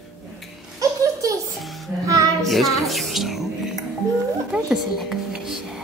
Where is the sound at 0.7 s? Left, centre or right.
Right.